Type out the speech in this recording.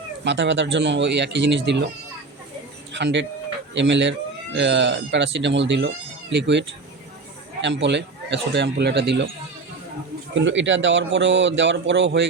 মাথা ব্যথার জন্য ওই একই জিনিস দিল, 100 ml এর প্যারাসিটামল দিল লিকুইড অ্যাম্পলে, ছোটো অ্যাম্পলে এটা দিল। কিন্তু এটা দেওয়ার পরেও হয়ে।